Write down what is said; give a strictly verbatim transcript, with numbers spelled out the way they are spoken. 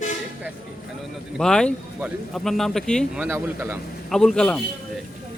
ভাই, বলেন। আপনার নামটা কি? মোহাম্মদ আবুল কালাম। আবুল কালাম। জি।